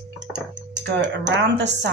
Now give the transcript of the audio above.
Go around the side.